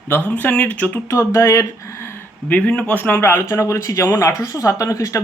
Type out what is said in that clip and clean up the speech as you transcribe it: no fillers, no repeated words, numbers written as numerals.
দশম শ্রেণীর চতুর্থ অধ্যায়ের বিভিন্ন প্রশ্ন আমরা আলোচনা করেছি, যেমন 1857 খ্রিস্টাব্দে।